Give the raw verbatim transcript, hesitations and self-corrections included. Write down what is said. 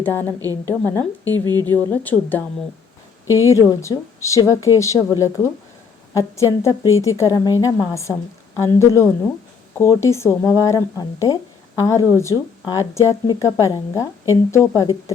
విధానం ఏంటో మనం ఈ వీడియోలో చూద్దాము. ఈరోజు శివకేశవులకు అత్యంత ప్రీతికరమైన మాసం. అందులోనూ కోటి సోమవారం అంటే ఆ రోజు ఆధ్యాత్మిక పరంగా ఎంతో పవిత్ర.